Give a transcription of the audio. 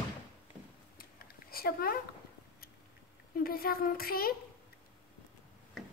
C'est bon? On peut faire rentrer?